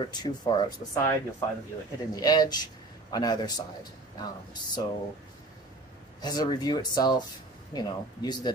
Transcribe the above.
Too far out to the side, you'll find that you're hitting the edge on either side. So as a review itself, you know, use the